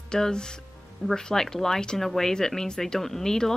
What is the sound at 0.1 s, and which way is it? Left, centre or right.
A woman's voice, centre.